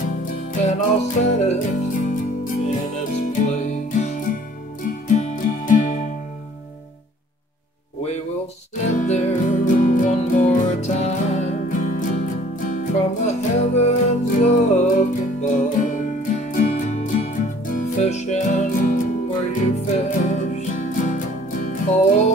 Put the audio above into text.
and I'll set it in its place. We will sit there one more time from the heavens up above, fishing where you fished all.